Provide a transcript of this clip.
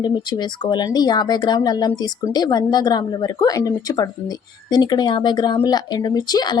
ఎండుమిర్చి వేసుకోవాలండి. 50 గ్రాముల అల్లం తీసుకుంటే 100 గ్రాముల వరకు ఎండుమిర్చి పడుతుంది. నేను ఇక్కడ 50 గ్రాముల ఎండుమిర్చి, అలాగే.